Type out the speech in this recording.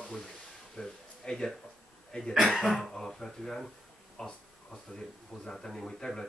Hogy egyetértek alapvetően, azt azért hozzátenném, hogy területi